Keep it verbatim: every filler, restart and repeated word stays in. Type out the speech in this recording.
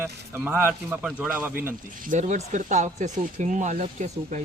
મહાઆરતીમાં પણ જોડાવા વિનંતી. દર વર્ષ કરતાં આ વખતે શું થીમમાં અલગ છે, શું કઈ?